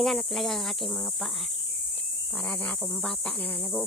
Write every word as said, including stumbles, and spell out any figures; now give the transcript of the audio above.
Na talaga ang aking mga paa. Para na akong bata na nag.